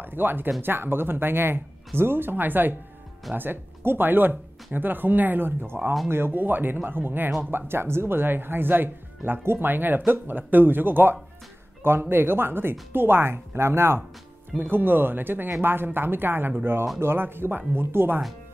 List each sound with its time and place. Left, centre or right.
0.0 s speech: right